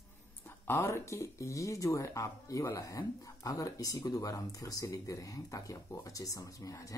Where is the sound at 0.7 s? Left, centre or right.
Left.